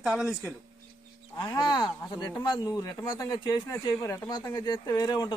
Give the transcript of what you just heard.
తాళం తీసుకెళ్ళు. ఆహా, అసలు నువ్వు రెటమాతంగా చేసినా చేయకు, రెటమాతంగా చేస్తే వేరే ఉంటుంది.